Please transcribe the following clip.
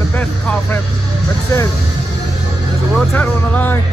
The best Carl Frampton. Like I said, there's a world title on the line.